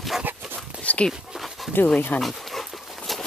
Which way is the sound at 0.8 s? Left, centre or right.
Left.